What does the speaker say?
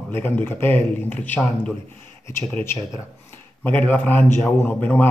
Legando i capelli, intrecciandoli, eccetera, eccetera. Magari la frangia uno bene o male.